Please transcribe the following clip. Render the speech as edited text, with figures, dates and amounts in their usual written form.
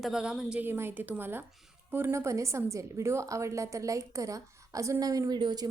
बघा, म्हणजे ही माहिती तुम्हाला पूर्णपणे समजेल. व्हिडिओ आवडला तर लाईक करा. अजून नवीन व्हिडिओची.